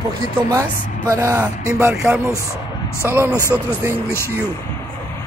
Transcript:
Poquito más para embarcarmos solo nosotros de English U.